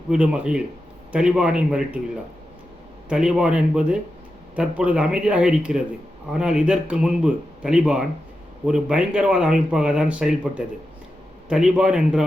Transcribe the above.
விடும் வகையில் தலிபானை மிரட்டியுள்ளார். தலிபான் என்பது தற்பொழுது அமைதியாக இருக்கிறது. ஆனால் இதற்கு முன்பு தலிபான் ஒரு பயங்கரவாத அமைப்பாக தான் செயல்பட்டது. தலிபான் என்றால்.